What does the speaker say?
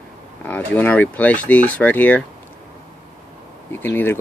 If you want to replace these right here, you can either